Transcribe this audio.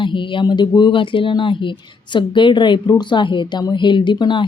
नाही, यामध्ये गूळ घातलेला नाही, सगळे ड्रायफ्रूट्स आहेत, त्यामुळे हेल्दी पण आहे.